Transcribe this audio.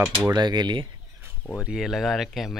आप घोड़ा के लिए। और ये लगा रखे हैं।